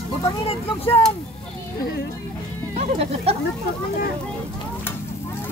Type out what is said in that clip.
Butangin itlog siyan!